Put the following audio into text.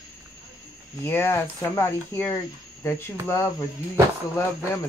Yeah, somebody here that you love or you used to love them.